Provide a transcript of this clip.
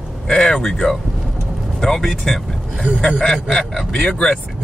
There we go. Don't be timid. Be aggressive.